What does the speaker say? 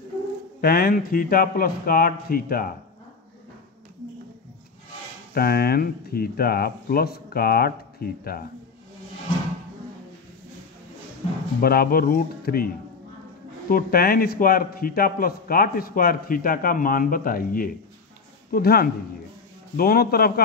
Tan theta plus cot theta, tan theta plus cot theta बराबर √3, तो tan square theta plus cot square theta का मान बताइए। तो ध्यान दीजिए, दोनों तरफ का।